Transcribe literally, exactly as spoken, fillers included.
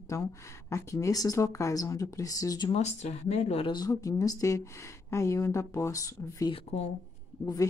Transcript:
Então, aqui nesses locais onde eu preciso de mostrar melhor as ruguinhas dele, aí eu ainda posso vir com o vermelho.